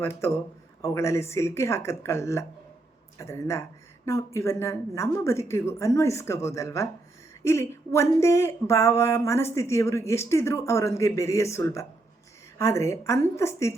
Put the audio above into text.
ಹೊರತು ಅವುಗಳಲ್ಲಿ ಸಿಲುಕಿ ಹಾಕೋದ್ಕಲ್ಲ. ಅದರಿಂದ ನಾವು ಇವನ್ನು ನಮ್ಮ ಬದುಕಿಗೂ ಅನ್ವಯಿಸ್ಕೋಬೋದಲ್ವ? ಇಲ್ಲಿ ಒಂದೇ ಭಾವ ಮನಸ್ಥಿತಿಯವರು ಎಷ್ಟಿದ್ರೂ ಅವರೊಂದಿಗೆ ಬೆರೆಯೋದು ಸುಲಭ. ಆದರೆ ಅಂಥ ಸ್ಥಿತಿ.